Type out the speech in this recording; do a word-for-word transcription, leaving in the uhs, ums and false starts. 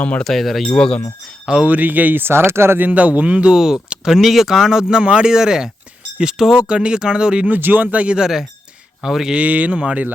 ಮಾಡ್ತಾ ಇದ್ದಾರೆ ಇವಾಗನು. ಅವರಿಗೆ ಈ ಸರ್ಕಾರದಿಂದ ಒಂದು ಕಣ್ಣಿಗೆ ಕಾಣೋದನ್ನ ಮಾಡಿದ್ದಾರೆ. ಎಷ್ಟೋ ಕಣ್ಣಿಗೆ ಕಾಣದವ್ರು ಇನ್ನೂ ಜೀವಂತಾಗಿದ್ದಾರೆ, ಅವ್ರಿಗೇನು ಮಾಡಿಲ್ಲ.